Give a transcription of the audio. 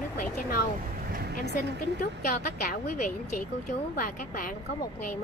Nước Mỹ Channel. Em xin kính chúc cho tất cả quý vị anh chị cô chú và các bạn có một ngày.